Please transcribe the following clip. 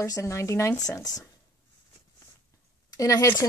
And I had to